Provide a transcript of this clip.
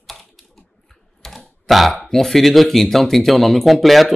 Tá, conferido aqui. Então tem teu nome completo.